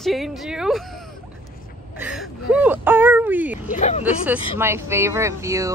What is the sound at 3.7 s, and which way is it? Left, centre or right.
Speech, left.